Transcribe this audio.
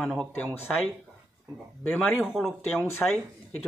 মানুহক তেওঁ চাই, বেমাৰীসকলক তেওঁ চাই। সেইটো।